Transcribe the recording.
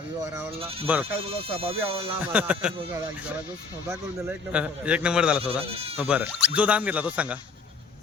व्यवहार आवडला. बरोबर. आकाश भाऊचा स्वभाव बी आवडला आम्हाला. आकाश भाऊचा जरा जो सौदा करून दिला, एक नंबर. एक नंबर झाला सौदा. बरं, जो दाम घेतला तोच सांगा.